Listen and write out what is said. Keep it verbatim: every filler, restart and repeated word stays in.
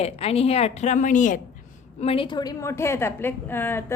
आणि हे अठरा मणी आहेत. मणी थोडी मोठे आहेत आपले. तर.